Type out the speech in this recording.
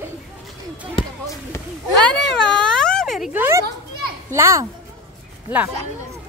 અરે વાહ, very good. લા લા.